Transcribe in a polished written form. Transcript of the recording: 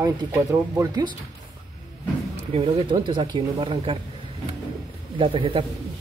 A 24 voltios. Primero que todo, entonces aquí nos va a arrancar la tarjeta.